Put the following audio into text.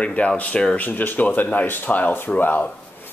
Downstairs and just go with a nice tile throughout.